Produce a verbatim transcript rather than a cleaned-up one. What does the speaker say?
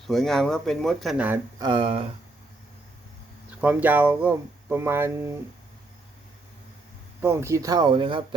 สวยงามครับเป็นมดขนาด ความยาวก็ประมาณ ป้องขี้เท่านะครับ